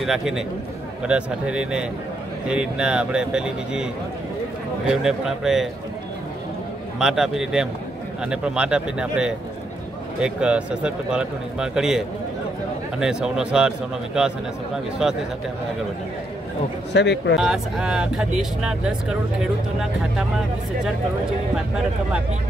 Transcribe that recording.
રાખીને બધા સાથે રહીને જે રીતના આપણે પેલી બીજી વેવને પણ આપણે માત આપી તેમ આને પણ માત આપીને આપણે એક સશક્ત ભારતનું નિર્માણ કરીએ અને સૌનો સાથ, સૌનો વિકાસ અને સૌના વિશ્વાસની સાથે આપણે આગળ વધીએ. સાહેબ, એક આખા દેશના 10 કરોડ ખેડૂતોના ખાતામાં 20,000 કરોડ જેવી માતબર રકમ આપી.